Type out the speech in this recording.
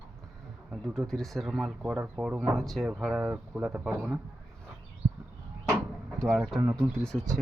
দুটো 30-এর মাল করার পরও মনে হচ্ছে ভাড়া কুলাতে পারবো না। তো আর একটা নতুন 30 হচ্ছে।